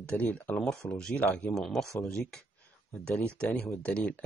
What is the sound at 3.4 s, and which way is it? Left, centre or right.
Speech, centre.